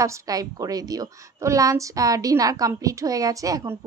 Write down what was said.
Subscribe করে দিও। তো lunch dinner complete হয়ে গেছে এখন।